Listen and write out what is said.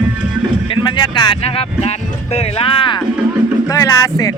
เป็นบรรยากาศนะครับ การเต้ยล่า เต้ยลาเสร็จ